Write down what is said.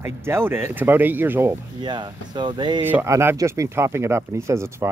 I doubt it. It's about 8 years old. Yeah, so they... And I've just been topping it up, and he says it's fine.